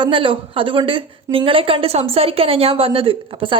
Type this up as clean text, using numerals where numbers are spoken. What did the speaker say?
മറന്നല്ലോ, അതുകൊണ്ട് നിങ്ങളെ കണ്ട് സംസാരിക്കാനാണ് ഞാൻ വന്നത്. അപ്പൊ.